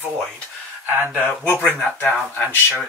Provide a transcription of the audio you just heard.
Void, and we'll bring that down and show it.